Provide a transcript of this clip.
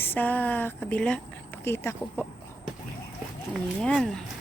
Sa kabila, pakita ko po. Ayan.